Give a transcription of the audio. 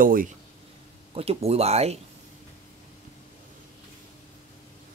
Chùi, có chút bụi bãi.